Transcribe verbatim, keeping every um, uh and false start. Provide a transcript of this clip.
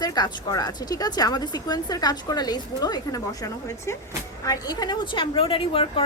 কাজ করা আছে, ঠিক আছে? আমাদের সিকোয়েন্সের কাজ করা লেসগুলো এখানে বসানো হয়েছে। আর এখানে হচ্ছে এমব্রয়ডারি ওয়ার্ক করা।